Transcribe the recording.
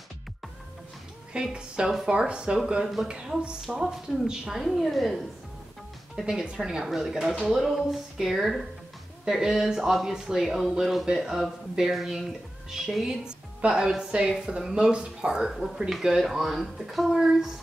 Okay, so far so good. Look how soft and shiny it is. I think it's turning out really good. I was a little scared. There is obviously a little bit of varying shades, but I would say for the most part, we're pretty good on the colors.